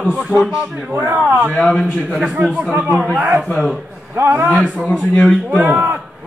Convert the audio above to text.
To skončí, nebo ne, protože já vím, že tady spousta výborných kapel a mně je samozřejmě líto.